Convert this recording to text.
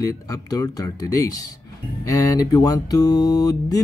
After 30 days. And if you want to